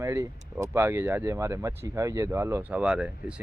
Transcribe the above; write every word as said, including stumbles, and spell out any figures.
મળી. પપ્પા કે આજે મારે મચ્છી ખાવી છે, તો હાલો સવારે ફિશિંગ.